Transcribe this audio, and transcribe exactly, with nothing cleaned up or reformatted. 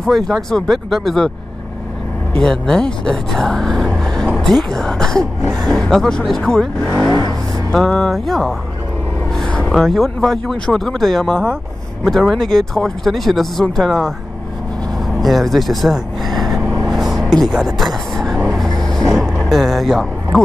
Vor, ich lag so im Bett und dachte mir so, ja, nice, Alter. Digga. Das war schon echt cool. Äh, ja. Äh, hier unten war ich übrigens schon mal drin mit der Yamaha. Mit der Renegade traue ich mich da nicht hin. Das ist so ein kleiner, ja, wie soll ich das sagen? Illegaler Treff. Äh, ja, gut.